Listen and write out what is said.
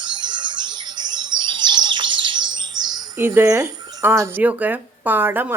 ഇത് ആദ്യമൊക്കെ പാടം.